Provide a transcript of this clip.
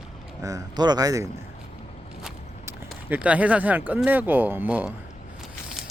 예, 돌아가야 되겠네. 일단 회사 생활 끝내고 뭐.